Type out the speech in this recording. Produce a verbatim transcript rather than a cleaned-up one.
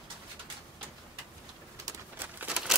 (no speech)